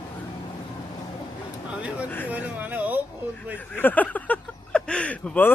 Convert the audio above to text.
আমি এখন কি বলবো, মানে ও ভুল বলছি। বলো।